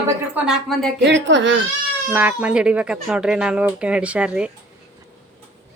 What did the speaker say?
ಹಿಡ್ಕೊ, ನಾಲ್ಕು ಮಂದಿ. ಹಿಡ್ಕೊ, ಹಾಂ. ನಾಲ್ಕು ಮಂದಿ ಹಿಡಿಬೇಕತ್ ನೋಡ್ರಿ. ನಾನು ಒಬ್ಕಿನ ಹಿಡಿಸ್ಯಾರ್ರಿ.